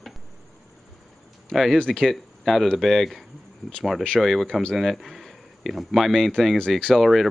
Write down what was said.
Alright, here's the kit out of the bag. Just wanted to show you what comes in it. You know, my main thing is the accelerator.